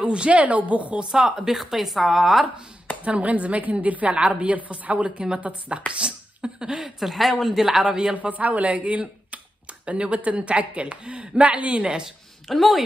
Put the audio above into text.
بعجاله وباختصار. تنبغي زعما كندير فيها العربية الفصحى ولكن ما تتصدقش. تنحاول ندير العربية الفصحى ولكن النوبة تنتعكل، ما عليناش. المهم.